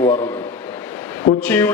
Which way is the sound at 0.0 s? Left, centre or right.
Centre.